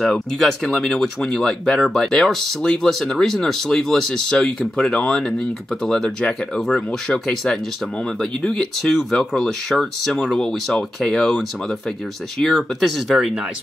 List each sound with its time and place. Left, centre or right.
0.0 s speech: centre